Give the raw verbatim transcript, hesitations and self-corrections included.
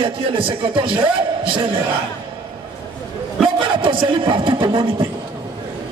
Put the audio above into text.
Qui est le secrétaire général. Lokola tozali partout, tomoni te.